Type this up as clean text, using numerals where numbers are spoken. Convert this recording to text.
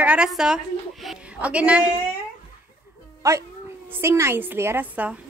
알았어. Okay na. Oy, sing nicely, 알았어.